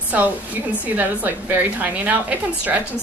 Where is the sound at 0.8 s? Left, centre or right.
Right.